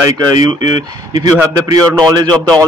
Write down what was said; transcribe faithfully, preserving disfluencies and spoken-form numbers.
Like uh, you, you if you have the prior knowledge of the all.